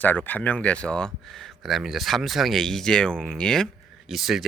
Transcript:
자로 판명돼서, 그 다음에 이제 삼성의 이재용님, 이슬.